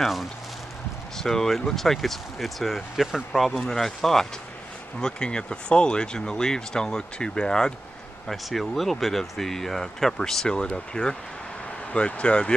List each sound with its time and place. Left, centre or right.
0.0 s speech: centre
1.1 s speech: centre
5.0 s speech: centre
8.3 s speech: centre; by 12.5 s left